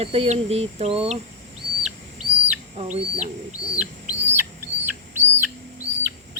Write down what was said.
Ito yun dito. Oh, wait lang, wait lang.